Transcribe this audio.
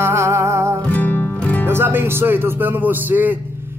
Deus abençoe, estou esperando você.